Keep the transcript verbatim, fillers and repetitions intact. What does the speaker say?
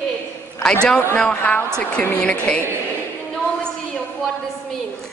I don't know how to communicate The enormity of what this means.